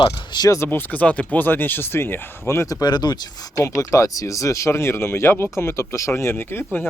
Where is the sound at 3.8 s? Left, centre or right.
Left.